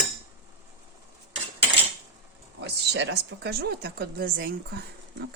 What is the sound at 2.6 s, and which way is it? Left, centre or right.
Speech, right.